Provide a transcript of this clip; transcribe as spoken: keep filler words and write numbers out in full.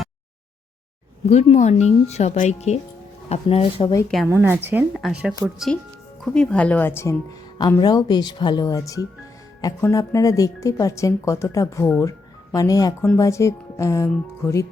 Good morning সবাইকে। আপনারা সবাই কেমন আছেন? আশা করছি খুবই ভালো আছেন। আমরাও বেশ ভালো আছি। এখন আপনারা দেখতে পাচ্ছেন কতটা ভোর, মানে এখন বাজে ঘড়ি।